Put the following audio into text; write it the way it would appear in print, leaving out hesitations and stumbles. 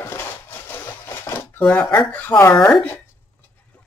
Pull out our card.